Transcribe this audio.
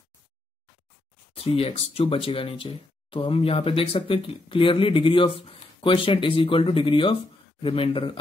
3x जो बचेगा नीचे। तो हम यहाँ पे देख सकते हैं clearly degree of quotient is equal to degree of remainder.